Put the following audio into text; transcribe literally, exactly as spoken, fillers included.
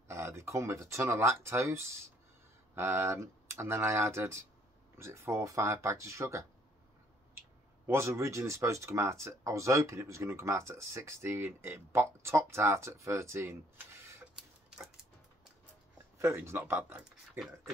Uh, they come with a ton of lactose, um, and then I added, was it four or five bags of sugar? Was originally supposed to come out at, I was hoping it was gonna come out at sixteen. It topped out at thirteen. thirteen's not bad though, you know.